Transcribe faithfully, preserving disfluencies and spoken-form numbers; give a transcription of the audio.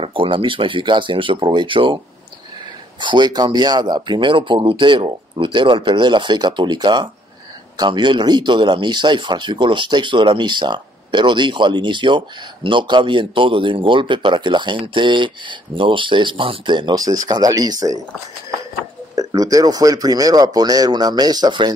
Con la misma eficacia y nuestro provecho, fue cambiada primero por Lutero. Lutero, al perder la fe católica, cambió el rito de la misa y falsificó los textos de la misa. Pero dijo al inicio, no cambien todo de un golpe para que la gente no se espante, no se escandalice. Lutero fue el primero a poner una mesa frente